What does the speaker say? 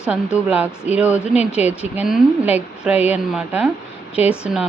Santhu blogs. ఈరోజు నేను chicken leg fry అనమాట చేస్తున్నాను.